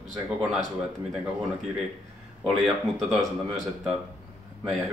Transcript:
Sen kokonaisuuden, että miten huono kiri oli, mutta toisaalta myös, että meidän